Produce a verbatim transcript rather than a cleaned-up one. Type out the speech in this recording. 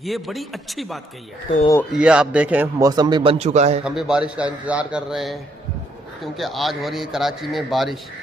ये बड़ी अच्छी बात कही है। तो ये आप देखें मौसम भी बन चुका है, हम भी बारिश का इंतज़ार कर रहे हैं क्योंकि आज हो रही है कराची में बारिश।